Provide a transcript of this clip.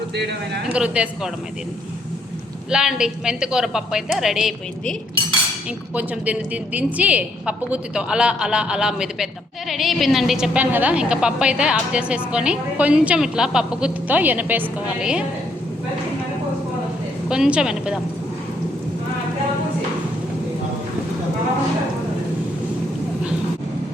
ఇంక రుద్దేసుకోవడమే దీన్ని. ఇలా అండి, మెంతికూర పప్పు అయితే రెడీ అయిపోయింది. ఇంక కొంచెం దీన్ని దించి పప్పు గుత్తితో అలా అలా అలా మెదిపేద్దాం. రెడీ అయిపోయిందండి, చెప్పాను కదా. ఇంకా పప్పు అయితే ఆఫ్ చేసేసుకొని కొంచెం ఇట్లా పప్పు గుత్తితో ఎనపేసుకోవాలి. కొంచెం ఎనుపుదాం.